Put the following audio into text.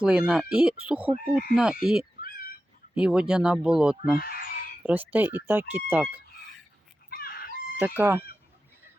Рослина і сухопутна, і водяна болотна. Росте і так, і так. Така.